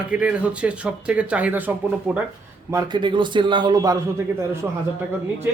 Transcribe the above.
মার্কেটের হচ্ছে সব থেকে চাহিদা সম্পন্ন প্রোডাক্ট। মার্কেটে এগুলো সেল না হলো 1200 থেকে 1300, 1000 টাকার নিচে।